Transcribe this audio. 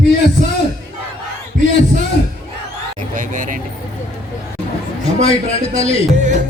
PSR PSR. అమ్మా ఇటు రండి తల్లి.